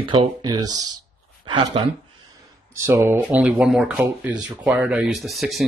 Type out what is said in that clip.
Coat is half done, so only one more coat is required. I used a 6